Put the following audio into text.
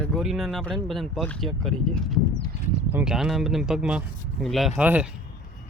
ગોરીના આપણે ને બધાને પગ ચેક કરી છે, કેમ કે આના બધા પગમાં હા હે.